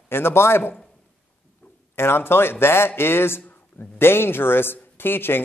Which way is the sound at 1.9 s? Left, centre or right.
Left.